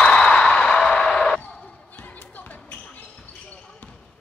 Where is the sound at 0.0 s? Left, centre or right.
Centre.